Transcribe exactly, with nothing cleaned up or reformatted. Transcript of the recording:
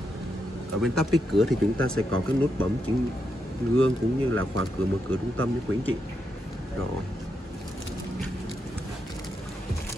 Ở bên tắp pích cửa thì chúng ta sẽ có cái nút bấm chính gương cũng như là khóa cửa mở cửa trung tâm cho quý anh chị. Rồi.